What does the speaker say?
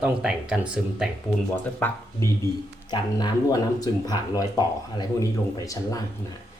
ต้องแต่งกันซึมแต่งปูนวอเตอร์ปักดีๆ กันน้ำรั่วน้ำซึมผ่านรอยต่ออะไรพวกนี้ลงไปชั้นล่างนะ